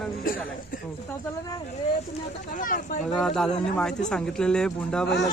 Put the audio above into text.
बघा, दादांनी माहिती सांगितलेली आहे भुंडा बैला.